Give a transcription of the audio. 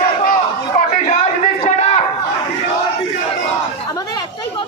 Scottish আজ দিচ্ছে না। আমাদের একটাই কথা।